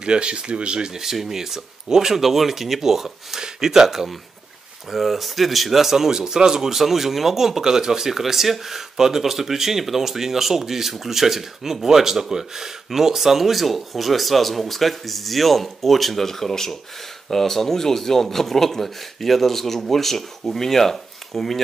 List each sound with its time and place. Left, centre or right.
0.0 s speech: right
0.7 s speech: centre
6.8 s a man's voice: centre